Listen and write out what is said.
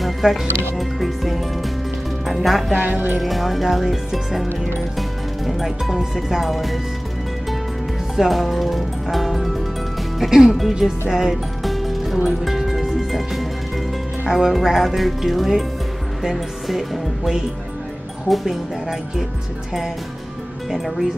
Infections increasing. I'm not dilating. I only dilated 6 centimeters in like 26 hours. So we just said that we would just do a C-section. I would rather do it than to sit and wait, hoping that I get to 10. And the reason